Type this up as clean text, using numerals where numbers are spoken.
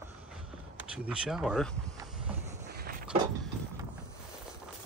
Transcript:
To the shower.